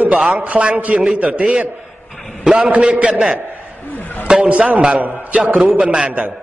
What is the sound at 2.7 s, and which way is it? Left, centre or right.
Speech, right.